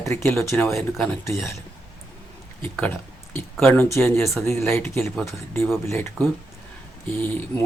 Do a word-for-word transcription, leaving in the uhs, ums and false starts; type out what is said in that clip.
బ్యాటరీకి వెళ్ళి వచ్చిన వైర్ని కనెక్ట్ చేయాలి. ఇక్కడ ఇక్కడ నుంచి ఏం చేస్తుంది, ఇది లైట్కి వెళ్ళిపోతుంది, డిఓబి లైట్కు. ఈ.